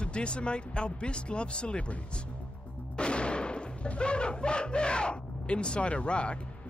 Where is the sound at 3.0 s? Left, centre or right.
Left.